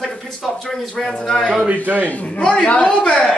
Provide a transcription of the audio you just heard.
Take a pit stop during his round today. Gotta be Dean. Ronnie Warbeck!